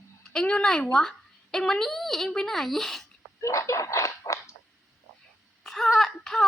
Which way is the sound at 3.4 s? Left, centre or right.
Left.